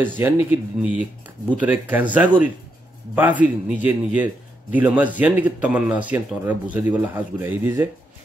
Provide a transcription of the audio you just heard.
Ziyán niki bútore kenza gorir, báfir, nize nize dilor mazé ziyán niki tamanna asé, yían tuáñrare buzái dibolla hás gorí aiyí de ze.